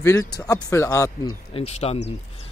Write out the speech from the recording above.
Wildapfelarten entstanden.